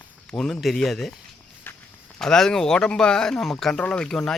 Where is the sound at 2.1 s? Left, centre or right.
Centre.